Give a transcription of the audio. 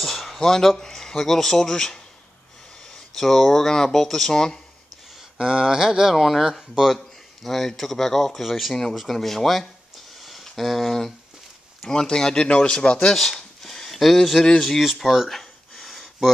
Lined up like little soldiers. So we're gonna bolt this on. I had that on there, but I took it back off because I seen it was going to be in the way. And one thing I did notice about this is it is used part.